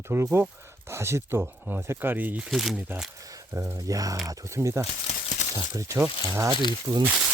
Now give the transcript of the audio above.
돌고 다시 또 색깔이 입혀집니다. 야, 좋습니다. 자, 그렇죠. 아주 이쁜.